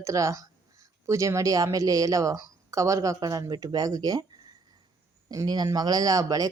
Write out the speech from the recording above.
ಹತ್ರ ಪೂಜೆ ಮಾಡಿ ಆಮೇಲೆ ಎಲ್ಲ ಕವರ್ಗೆ ಹಾಕೋಣ ಅಂದ್ಬಿಟ್ಟು ಬ್ಯಾಗಿಗೆ. ಇಲ್ಲಿ ನನ್ನ ಮಗಳೆಲ್ಲ ಬಳೆ.